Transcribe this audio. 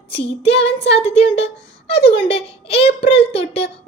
ചീത്തയാവാൻ സാധ്യതയുണ്ട്. അതുകൊണ്ട് ഏപ്രിൽ തൊട്ട്